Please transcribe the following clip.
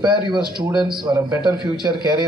Prepare your students for a better future career.